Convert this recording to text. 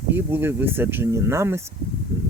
І були висаджені нами.